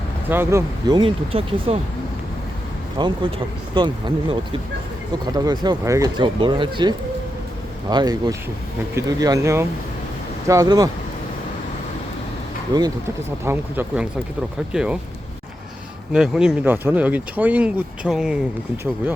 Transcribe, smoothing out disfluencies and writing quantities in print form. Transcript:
자, 그럼 용인 도착해서 다음 콜 잡던 아니면 어떻게 또 가닥을 세워 봐야겠죠. 뭘 할지. 아이고 씨, 비둘기 안녕. 자, 그러면 용인 도착해서 다음 콜 잡고 영상 키도록 할게요. 네, 훈입니다. 저는 여기 처인구청 근처고요.